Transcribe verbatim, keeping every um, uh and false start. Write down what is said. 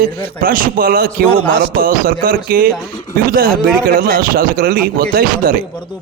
ಪ್ರಾಂಶುಪಾಲ ಕೆಒ ಮಾರಪ್ಪ ಸರ್ಕಾರಕ್ಕೆ ವಿವಿಧ ಬೇಡಿಕೆಗಳನ್ನು ಶಾಸಕರಲ್ಲಿ ಒತ್ತಾಯಿಸಿದ್ದಾರೆ. ಬರೆದು.